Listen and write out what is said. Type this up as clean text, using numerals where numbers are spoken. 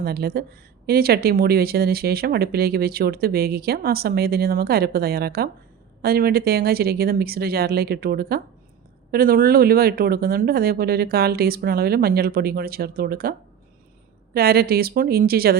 നല്ലത്. ഇനി ചട്ടി മൂടി വെച്ചതിന് ശേഷം അടുപ്പിലേക്ക് വെച്ച് കൊടുത്ത് വേവിക്കാം. ആ സമയത്തിന് നമുക്ക് അരപ്പ് തയ്യാറാക്കാം. അതിനുവേണ്ടി തേങ്ങ ചിരകിയത് മിക്സിയുടെ ജാറിലേക്ക് ഇട്ട് കൊടുക്കാം. ഒരു നുള്ളു ഉലുവ ഇട്ട് കൊടുക്കുന്നുണ്ട്. അതേപോലെ ഒരു 1/4 ടീസ്പൂൺ അളവിൽ മഞ്ഞൾപ്പൊടിയും കൂടി ചേർത്ത് കൊടുക്കാം. ഒരു 1/2 ടീസ്പൂൺ ഇഞ്ചി.